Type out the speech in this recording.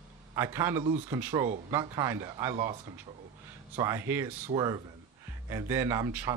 I kind of lose control. Not kind of, I lost control. So I hear it swerving, and then I'm trying.